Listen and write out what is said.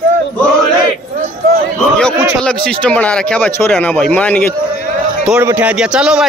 यो कुछ अलग सिस्टम बना रखा भाई छोरे ना भाई, मान के तोड़ बैठा दिया। चलो भाई।